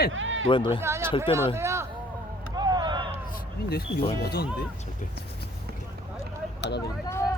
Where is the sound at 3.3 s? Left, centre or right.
Left.